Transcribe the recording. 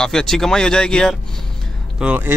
काफ़ी अच्छी कमाई हो जाएगी यार। तो।